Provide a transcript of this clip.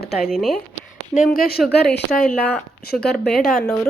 ಇದ್ದೀನಿ. ನಿಮಗೆ ಶುಗರ್ ಇಷ್ಟ ಇಲ್ಲ, ಶುಗರ್ ಬೇಡ ಅನ್ನೋರು.